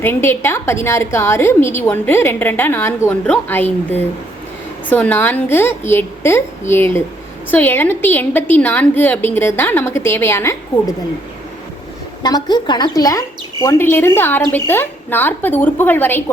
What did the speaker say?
2 8 16க்கு 6, மீதி 1, 2 2 4 1 5. So 4 8 7. So 784 அப்படிங்கிறது தான் நமக்கு தேவையான கூடுதல். நமக்கு கணக்கில் ஒன்றிலிருந்து ஆரம்பித்து 40 உறுப்புகள் வரை.